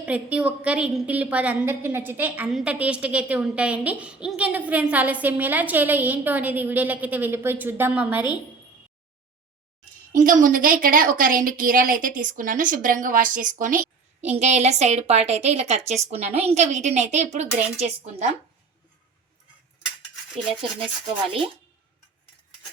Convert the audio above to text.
ప్రతి ఒక్కరి ఇంటిల్లిపాది అందరికీ నచ్చితే అంత టేస్ట్గా అయితే ఉంటాయండి. ఇంకెందుకు ఫ్రెండ్స్ ఆలస్యం, ఎలా చేయాలో ఏంటో అనేది వీడియోలోకి అయితే వెళ్ళిపోయి చూద్దామా మరి. ఇంకా ముందుగా ఇక్కడ ఒక 2 కీరాలు అయితే తీసుకున్నాను. శుభ్రంగా వాష్ చేసుకొని ఇంకా ఇలా సైడ్ పార్ట్ అయితే ఇలా కట్ చేసుకున్నాను. ఇంకా వీటిని అయితే ఇప్పుడు గ్రైండ్ చేసుకుందాం. ఇలా తురిమేసుకోవాలి.